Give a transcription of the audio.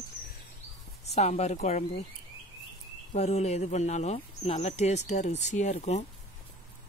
சாம்பார், குழம்பு, வறுவல் எது பண்ணாலும் நல்லா டேஸ்ட்டாக ருசியாக இருக்கும்.